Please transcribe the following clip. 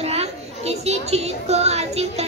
किसी चीज़ को हासिल।